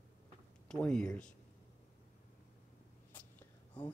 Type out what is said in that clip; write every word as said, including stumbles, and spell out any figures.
twenty years.